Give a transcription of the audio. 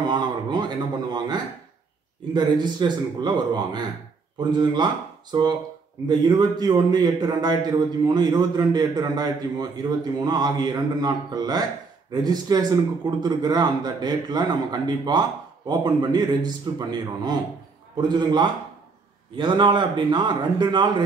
மாணவர்களும் என்ன பண்ணுவாங்க, இந்த ரெஜிஸ்ட்ரேஷனுக்குள்ளே வருவாங்க. புரிஞ்சுதுங்களா? ஸோ இந்த 21/8/2023, 22/8/2023 ஆகிய 2 நாட்களில் ரெஜிஸ்ட்ரேஷனுக்கு கொடுத்துருக்கிற அந்த டேட்டில் நம்ம கண்டிப்பாக ஓப்பன் பண்ணி ரெஜிஸ்டர் பண்ணிடணும். புரிஞ்சுதுங்களா? எதனால் அப்படின்னா 2 நாள்.